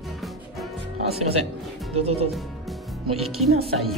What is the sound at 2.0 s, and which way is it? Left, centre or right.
Speech, right.